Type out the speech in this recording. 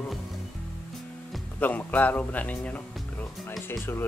Butong maklaro ba na ninyo, no? Pero naisay sulod.